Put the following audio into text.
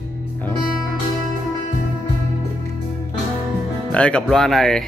Đó. Đây cặp loa này.